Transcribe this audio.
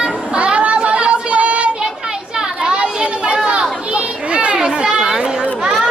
来，来，往右边，边看一下，来右边的观众，1、2、3。